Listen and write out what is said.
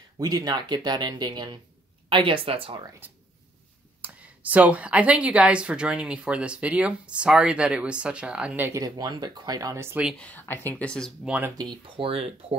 We did not get that ending, and I guess that's alright. So, I thank you guys for joining me for this video. Sorry that it was such a negative one, but quite honestly, I think this is one of the poor